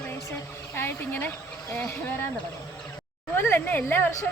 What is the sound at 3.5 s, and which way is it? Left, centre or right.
Speech, left.